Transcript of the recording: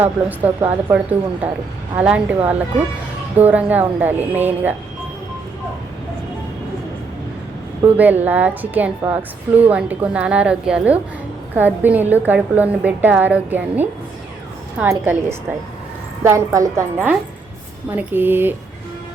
ప్రాబ్లమ్స్తో బాధపడుతూ ఉంటారు. అలాంటి వాళ్లకు దూరంగా ఉండాలి మెయిన్గా. Rubella, chicken pox, flu వంటి కొన్ని అనారోగ్యాలు గర్భిణీలు కడుపులోని బిడ్డ ఆరోగ్యాన్ని హాని కలిగిస్తాయి. దాని ఫలితంగా మనకి.